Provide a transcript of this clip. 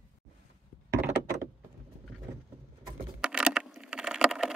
(no speech)